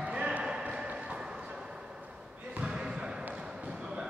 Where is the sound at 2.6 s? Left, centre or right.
Centre.